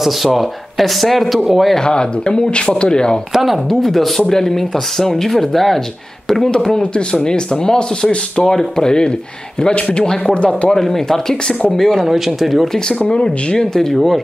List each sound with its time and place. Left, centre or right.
0.0 s speech: centre
1.4 s speech: centre
1.8 s speech: left
3.3 s speech: centre; by 10.7 s left
10.7 s speech: centre
12.1 s speech: centre
13.1 s speech: left
13.9 s speech: centre